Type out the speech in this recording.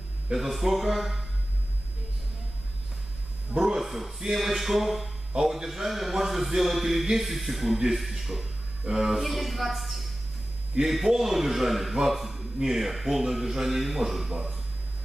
Это сколько? Бросил 7 очков, а удержание можно сделать или 10 секунд, 10 очков. Или 20. И полное удержание 20. Не, полное удержание не может 20.